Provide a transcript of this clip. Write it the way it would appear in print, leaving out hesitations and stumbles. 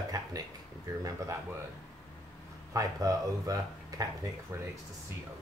Capnic, if you remember that word. Hyper, over, capnic relates to CO.